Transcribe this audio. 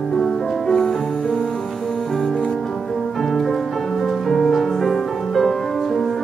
(no speech)